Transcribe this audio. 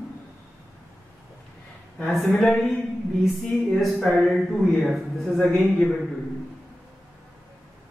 And similarly, BC is parallel to EF. This is again given to you.